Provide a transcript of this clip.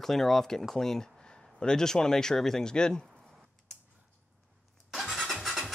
Cleaner off, getting cleaned. But I just want to make sure everything's good.